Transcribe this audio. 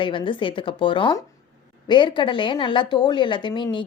வந்து சேர்த்துக்க போகிறோம். வேர்க்கடலையை நல்லா தோல் எல்லாத்தையுமே.